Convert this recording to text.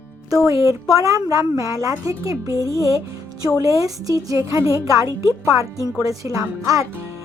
তো এরপর আমরা মেলা থেকে বেরিয়ে চলে এসেছি যেখানে গাড়িটি পার্কিং করেছিলাম। আর